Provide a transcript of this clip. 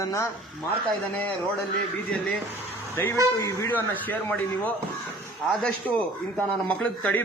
ಮಾರ್ತಾ ಇದ್ದಾನೆ ರೋಡಲ್ಲಿ, ಬೀದಿಯಲ್ಲಿ. ದಯವಿಟ್ಟು ಈ ವಿಡಿಯೋನ ಶೇರ್ ಮಾಡಿ ನೀವು. ಆದಷ್ಟು ಇಂಥ ನನ್ನ ಮಕ್ಳಿಗೆ ತಡಿ.